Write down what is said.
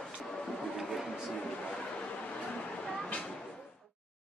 You can get and see.